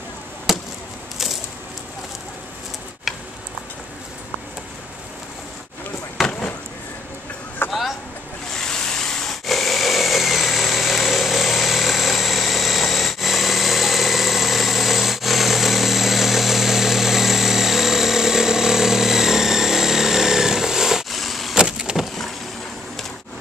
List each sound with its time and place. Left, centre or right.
0.5 s chop: centre
1.1 s a sound: centre
3.1 s tick-tock: centre
6.2 s vehicle: centre
7.6 s vehicle: left
8.5 s vehicle: centre
21.5 s vehicle: centre